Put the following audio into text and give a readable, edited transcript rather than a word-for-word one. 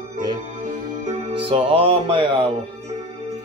Okay, so all my